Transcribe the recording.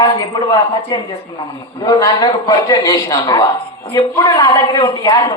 ఎప్పుడు పరిచయం చేసుకున్నామన్నా? నువ్వు నన్ను పరిచయం చేసినావు నువ్వా? ఎప్పుడు నా దగ్గరే ఉంటే.